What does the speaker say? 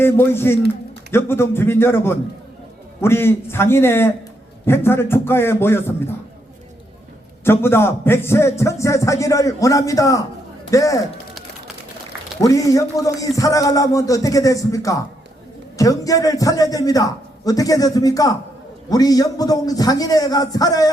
모이신 연무동 주민 여러분, 우리 상인의 행사를 축하해 모였습니다. 전부 다 100세, 1000세 사기를 원합니다. 네, 우리 연무동이 살아가려면 어떻게 됐습니까? 경제를 살려야 됩니다. 어떻게 됐습니까? 우리 연무동 상인회가 살아야.